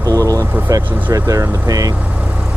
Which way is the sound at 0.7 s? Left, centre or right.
Right.